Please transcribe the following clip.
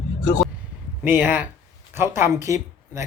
คือคน นี่ฮะเขาทำคลิปนะ